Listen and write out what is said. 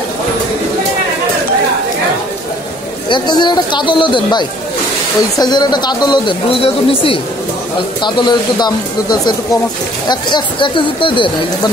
এক কেজির একটা কাতলও দেন ভাই, ওই সাইজের একটা কাতলও দেন। রুই যেহেতু নিছি, আর কাতলের একটু দাম একটু কম আছে। এক কেজিতেই দেন, মানে।